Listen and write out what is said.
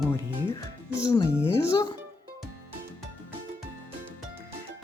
Горіх знизу.